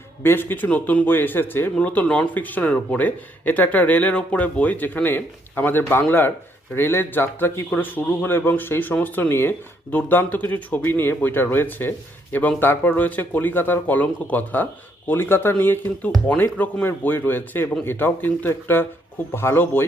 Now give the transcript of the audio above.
বেশ কিছু নতুন বই এসেছে, মূলত নন ফিকশনের ওপরে। এটা একটা রেলের ওপরে বই, যেখানে আমাদের বাংলার রেলের যাত্রা কী করে শুরু হলো এবং সেই সমস্ত নিয়ে দুর্দান্ত কিছু ছবি নিয়ে বইটা রয়েছে। এবং তারপর রয়েছে কলিকাতার কলঙ্ক কথা। কলিকাতা নিয়ে কিন্তু অনেক রকমের বই রয়েছে এবং এটাও কিন্তু একটা খুব ভালো বই।